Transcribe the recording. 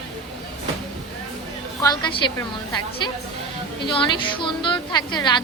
কলকা শেপের মধ্যে থাকছে। এই যে অনেক সুন্দর থাকছে।